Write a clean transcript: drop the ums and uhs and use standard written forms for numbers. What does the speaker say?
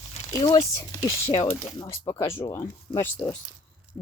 І ось іще один, ось покажу вам. Бачите, ось.